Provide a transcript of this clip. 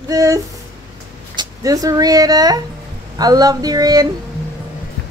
This rain, eh? I love the rain.